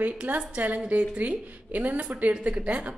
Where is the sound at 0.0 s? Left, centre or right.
Right.